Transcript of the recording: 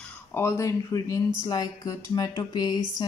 All the ingredients like tomato paste.